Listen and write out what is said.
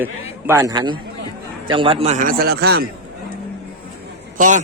บ้านหัน จังหวัดมหาสารคาม พอ